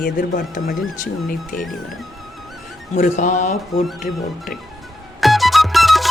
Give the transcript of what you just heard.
எதிர்பார்த்த மகிழ்ச்சி உன்னை தேடி வரும். முருகா போற்றி போற்றி.